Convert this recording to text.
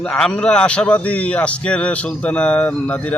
আমরা আশাবাদী আজকের সুলতানা নাদিরা।